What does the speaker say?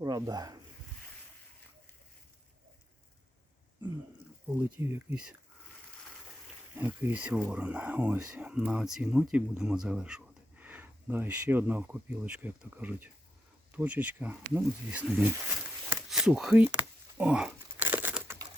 Правда. Полетів якийсь ворон. Ось, на цій ноті будемо завершувати. Да, ще одна в копілочку, як то кажуть, точечка. Ну, звісно, він сухий. О!